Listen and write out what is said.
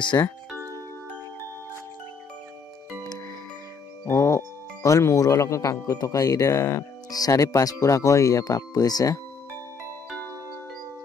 Sé. O, ol murolokké kangkutoka, idé 5.5 pura ko iyépé appí sé.